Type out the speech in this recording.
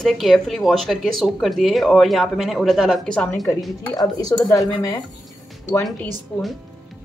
इसलिए carefully wash करके सोक कर दिए और यहाँ पे मैंने उड़द दाल आपके सामने करी हुई थी। अब इस उड़द दाल में मैं 1 टीस्पून।